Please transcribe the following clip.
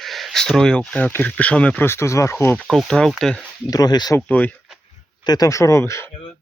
Строїв та кирпичами просто зверху обколтав, те другий салтой. Ти там що робиш?